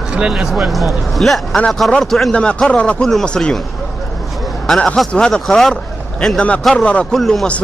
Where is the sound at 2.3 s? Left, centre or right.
Centre.